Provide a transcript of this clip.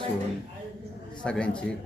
सोडून सगळ्यांची.